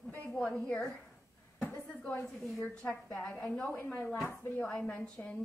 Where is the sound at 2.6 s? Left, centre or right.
Centre.